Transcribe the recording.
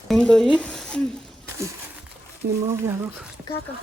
ನಿಮ್ದು ಈ ನಿಮ್ಮ ಯಾರು? ಕಾಕ.